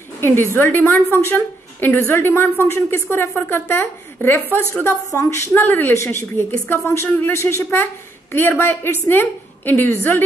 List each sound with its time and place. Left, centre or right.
0.2 s a woman's voice: left
4.5 s a woman's voice: right
5.5 s a woman's voice: left